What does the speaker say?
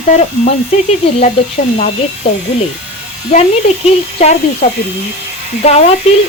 तर मनसेचे जिल्हाध्यक्ष नागेश चौगुले यांनी देखील 4 दिवसापूर्वी गावातील.